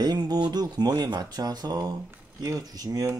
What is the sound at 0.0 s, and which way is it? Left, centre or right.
Speech, right.